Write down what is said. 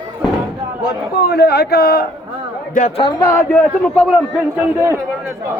బతుకులేక దశర్వా దేశము కబురం పెంచింది.